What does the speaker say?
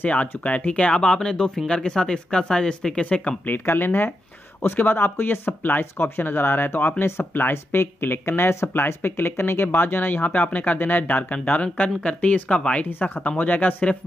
से आ चुका है, ठीक है। अब आपने दो फिंगर के साथ इसका साइज इस तरीके से कंप्लीट कर लेना है। उसके बाद आपको ये स्प्लाइस का ऑप्शन नजर आ रहा है, तो आपने स्प्लाइस पे क्लिक करना है। स्प्लाइस पे क्लिक करने के बाद जो है ना यहाँ पे आपने कर देना है डार्कन। डार्कन करते ही इसका व्हाइट हिस्सा खत्म हो जाएगा, सिर्फ।